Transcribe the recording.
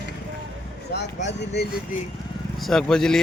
શાકભાજી લઈ લીધી. શાકભાજી લઈ.